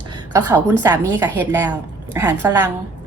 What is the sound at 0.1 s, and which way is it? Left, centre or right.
A woman's voice, centre.